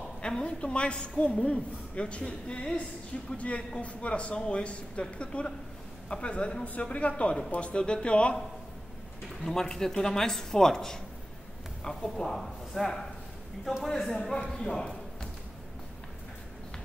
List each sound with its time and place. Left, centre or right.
0.2 s a man's voice: centre
9.4 s speech: centre